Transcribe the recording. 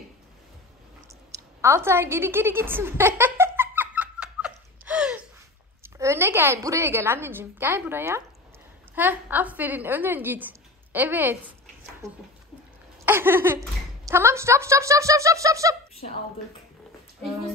Altay, geri geri gitme. Öne gel, buraya gel anneciğim. Gel buraya. Heh, aferin, öne git. Evet. Tamam, stop, stop, stop, stop, stop, stop, stop. Bir şey aldık.